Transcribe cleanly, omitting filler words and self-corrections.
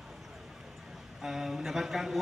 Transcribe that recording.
Mendapatkan.